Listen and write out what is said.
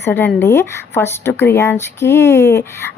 చేశాడండి. ఫస్ట్ క్రియాంష్కి.